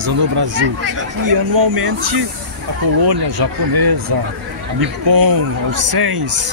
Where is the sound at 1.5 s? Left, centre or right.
Right.